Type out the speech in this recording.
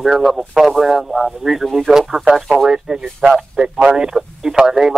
Premier level program. The reason we go professional racing is not to make money, but to keep our name